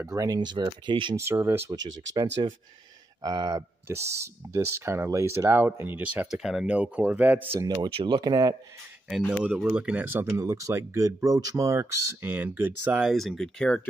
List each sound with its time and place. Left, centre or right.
0.1 s speech: right
1.1 s speech: right
1.7 s speech: right
3.8 s speech: right
6.3 s speech: centre
7.6 s speech: right
9.7 s speech: centre
10.4 s speech: right
13.1 s speech: centre